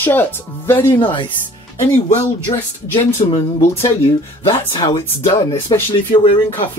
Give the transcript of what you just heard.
Shirt, very nice. Any well-dressed gentleman will tell you that's how it's done, especially if you're wearing cufflinks.